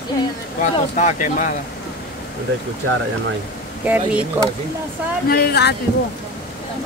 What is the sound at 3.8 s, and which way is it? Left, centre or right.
Speech, centre.